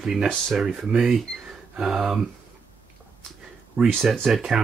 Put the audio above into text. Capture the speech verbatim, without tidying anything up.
Necessary for me. Um, reset Z count.